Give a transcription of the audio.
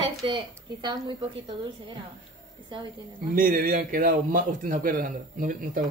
Quizás muy poquito dulce era. Quizás hoy tiene más. Mire, habían quedado más. ¿Usted no se acuerda, Sandra? No, no estaba.